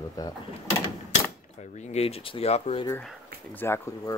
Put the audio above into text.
About that. If I re-engage it to the operator, exactly where